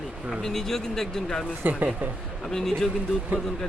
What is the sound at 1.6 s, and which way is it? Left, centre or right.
Speech, right.